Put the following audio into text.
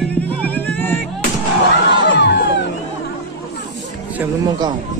Siam lum mong ka.